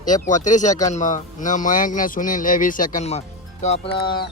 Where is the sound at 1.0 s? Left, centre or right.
Left.